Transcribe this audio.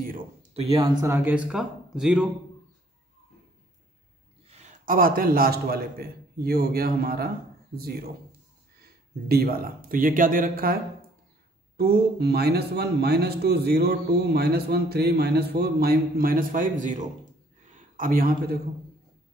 0। तो ये आंसर आ गया इसका 0। अब आते हैं लास्ट वाले पे, ये हो गया हमारा 0 डी वाला। तो ये क्या दे रखा है, 2 -1 -2 0 2 -1 3 -4 -5 0। अब यहाँ पे देखो।